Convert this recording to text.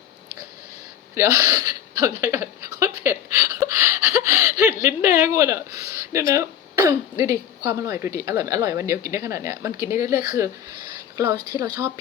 เดี๋ยว ทำใจก่อนโคตรเผ็ด เผ็ดลิ้นแดงหมดอ่ะ เดี๋ยวนะ ดูดิ ความอร่อยดูดิ อร่อยไหมอร่อยวันเดียวกินได้ขนาดเนี้ย มันกินได้เรื่อยๆ คือ เราที่เราชอบ